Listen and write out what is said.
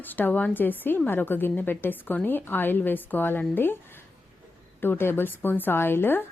Stove on చేసి మరొక గిన్నె పెట్టేసుకొని ఆయిల్ వేసుకోవాలండి. 2 టేబుల్ స్పూన్స్ ఆయిల్.